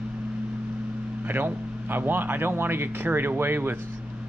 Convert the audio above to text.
I don't want to get carried away with